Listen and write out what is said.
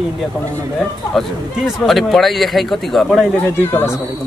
India कमाउन गएँ। हजुर। त्यसपछि अनि पढाइ लेखाइ कति गर्नु? पढाइ लेखाइ 2 क्लास पढेको।